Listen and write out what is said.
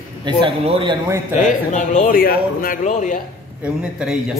Esa gloria nuestra. Una gloria, una gloria. Es una estrella.